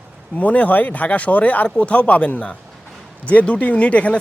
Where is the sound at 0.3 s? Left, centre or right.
Left.